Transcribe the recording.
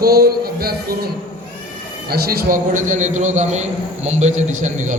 खोल अभ्यास करून आशिष वाकोडेच्या नेतृत्वात आम्ही मुंबईच्या दिशेने निघालो.